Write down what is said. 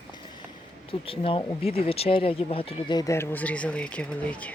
Тут на обід і вечеря є багато людей, дерево зрізали, яке велике.